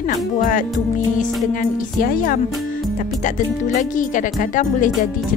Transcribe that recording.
Nak buat tumis dengan isi ayam, tapi tak tentu lagi, kadang-kadang boleh jadi.